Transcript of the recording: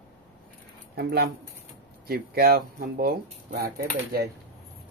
25, chiều cao 24 và cái bề dày.